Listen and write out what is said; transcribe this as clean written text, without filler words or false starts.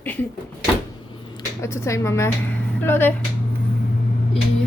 A tutaj mamy lody i